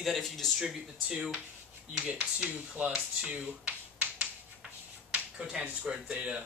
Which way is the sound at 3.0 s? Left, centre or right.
Centre.